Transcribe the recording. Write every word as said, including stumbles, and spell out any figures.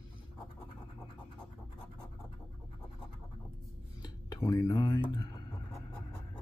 twenty-nine.